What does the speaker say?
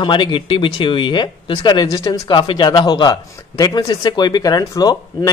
हमारी गिट्टी बिछी हुई है तो इसका रेजिस्टेंस काफी ज्यादा होगा, that means इससे कोई भी करंट फ्लो नहीं।